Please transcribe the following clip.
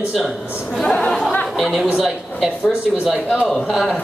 Sons. And it was like, at first it was like, oh, ha.